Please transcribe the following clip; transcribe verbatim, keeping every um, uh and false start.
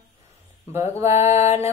ભગવાન.